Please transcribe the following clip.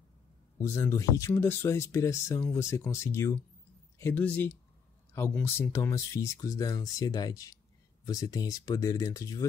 Usando o ritmo da sua respiração, você conseguiu reduzir alguns sintomas físicos da ansiedade. Você tem esse poder dentro de você.